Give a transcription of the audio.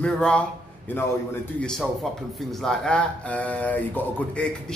Mirror, you know, you want to do yourself up and things like that. You got a good air conditioning.